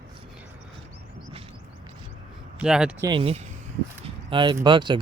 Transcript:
જાહેર ક્યાંય નહીં. આ એક ભાગ છે.